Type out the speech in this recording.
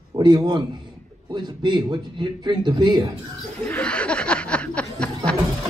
What do you want? Where's the beer? What did you drink the beer?